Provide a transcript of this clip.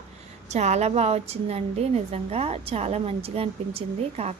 చాలా బాగా వచ్చిందండి, నిజంగా చాలా మంచిగా అనిపించింది.